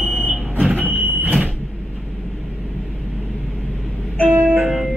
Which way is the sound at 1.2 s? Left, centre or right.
Right.